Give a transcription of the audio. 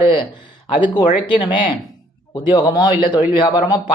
அதுக்கு உழைக்கணுமே. உத்தியோகமோ இல்லை தொழில் வியாபாரமோ.